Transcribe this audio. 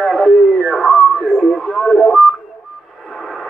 Franck, QSL.